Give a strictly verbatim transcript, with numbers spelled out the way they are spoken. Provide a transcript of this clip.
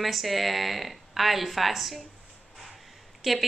Σε άλλη φάση. Και